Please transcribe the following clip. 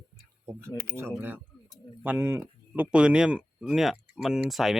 ผม ไม่รู้ ซ่อมแล้ว มันลูกปืนเนี่ยมันใส่ไม่